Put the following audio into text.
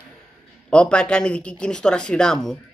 Όπα, έκανε ειδική κίνηση τώρα σειρά μου.